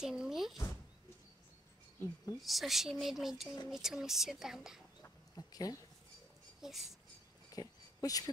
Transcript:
In me. So she made me join Little Miss Uganda. Okay. Yes. Okay. Which